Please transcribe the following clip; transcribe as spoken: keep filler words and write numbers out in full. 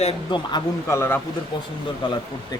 একদম আগুন কালার, আপুদের পছন্দের কালার প্রত্যেক।